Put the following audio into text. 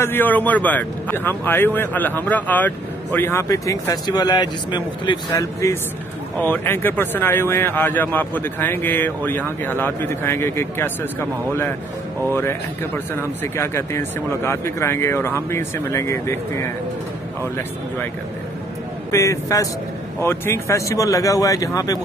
और उमर भट्ट। हम आए हुए हैं अलहमरा आर्ट और यहाँ पे थिंक फेस्टिवल है जिसमें मुख्तलिफ सेलिब्रिटीज और एंकर पर्सन आए हुए हैं। आज हम आपको दिखाएंगे और यहाँ के हालात भी दिखाएंगे कि कैसा इसका माहौल है और एंकर पर्सन हमसे क्या कहते हैं, इनसे मुलाकात भी कराएंगे और हम भी इनसे मिलेंगे, देखते हैं और let's enjoy करते हैं। पे फेस्ट और थिंक फेस्टिवल लगा हुआ है जहाँ पे।